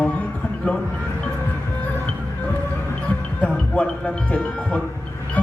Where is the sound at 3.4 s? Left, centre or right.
Centre.